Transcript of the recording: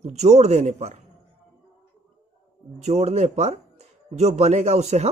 जोड़ देने पर, जोड़ने पर जो बनेगा उसे हम।